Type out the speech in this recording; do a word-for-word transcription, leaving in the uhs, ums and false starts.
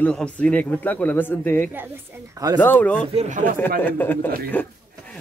كل الحمصيين هيك مثلك ولا بس انت هيك؟ لا بس أنا. هذا لا ولا. سفير الحماس بعدين.